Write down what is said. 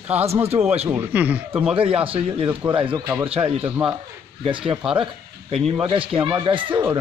کھاہَس منٛز تہِ ہوو اَسہِ اوٚڑ۔ تہٕ مگر یہِ ہسا یہِ ییٚتٮ۪تھ کوٚر اَسہِ، دوٚپ خبر چھا ییٚتٮ۪تھ ما گژھِ کینٛہہ فرق، کٔمی ما گژھِ، کینٛہہ ما گژھِ تہٕ۔